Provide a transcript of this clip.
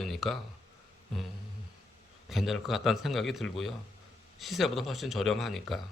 원이니까 괜찮을 것 같다는 생각이 들고요. 시세보다 훨씬 저렴하니까.